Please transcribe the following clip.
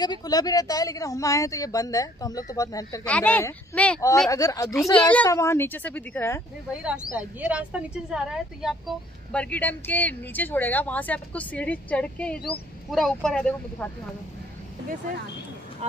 अभी खुला भी रहता है, लेकिन हम आए हैं तो ये बंद है, तो हम लोग तो बहुत मेहनत करके अंदर आए हैं। और अगर दूसरा रास्ता वहाँ नीचे से भी दिख रहा है, वही रास्ता है, ये रास्ता नीचे से जा रहा है तो ये आपको बरगी डैम के नीचे छोड़ेगा। वहाँ से आपको सीढ़ी चढ़ के ये जो पूरा ऊपर है, देखो मैं दिखाती हूँ आगे से।